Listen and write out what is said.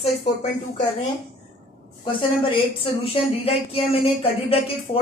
Exercise 4.2 कर रहे हैं। Question number 8 solution rewrite किया मैंने, कर्ली ब्रैकेट 4।